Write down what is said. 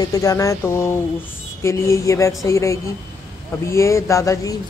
लेके जाना है तो उसके लिए ये बैग सही रहेगी। अब ये दादाजी।